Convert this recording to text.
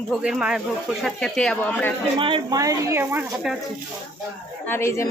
ভোগের মায়ের ভোগ প্রসাদ খেতে যাবো আমরা এখন। মায়ের ইয়ে আমার হাতে আছে। আর এই যে।